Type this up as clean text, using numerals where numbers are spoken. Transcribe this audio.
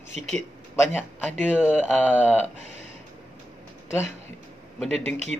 Sikit banyak ada itulah benda dengki.